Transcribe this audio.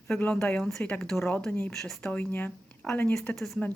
Wyglądającej tak dorodnie i przystojnie, ale niestety zmęczonej.